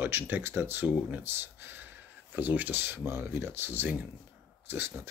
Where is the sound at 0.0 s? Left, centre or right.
Right.